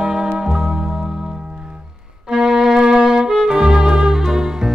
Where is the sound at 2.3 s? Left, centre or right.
Centre.